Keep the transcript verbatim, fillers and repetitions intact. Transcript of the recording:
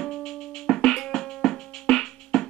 (no speech)